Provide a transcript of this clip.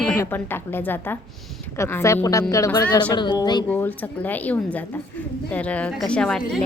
पण टाकल्या जातात. कच्चा पोटात गडबड गडबड होऊन जाईल. गोल गोल चकल्या येऊन जातात. तर कशा वाटल्या?